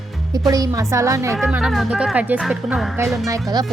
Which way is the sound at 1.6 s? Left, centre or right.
Centre.